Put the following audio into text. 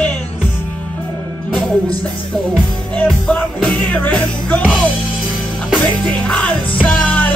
Almost, let's go. If I'm hearing ghosts, I think they hide inside.